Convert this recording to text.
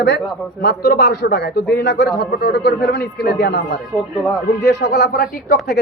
মাত্র 1200 টাকায়। তো দেরি না করে ঝটপট অর্ডার করে ফেলবেন স্ক্রিনে দেওয়া নাম্বারে। এবং যে সকল আপনারা টিকটক থেকে।